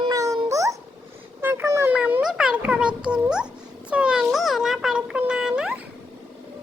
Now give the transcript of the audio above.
అయింది. నాకు మా మమ్మీ పడుకోబెట్టింది. చూడండి ఎలా పడుకున్నాను.